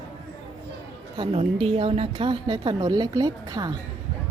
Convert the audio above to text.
ถนนเดียวนะคะ และถนนเล็กๆค่ะ